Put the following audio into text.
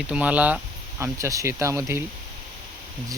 तुम्हाला आमच्या शेतामधील.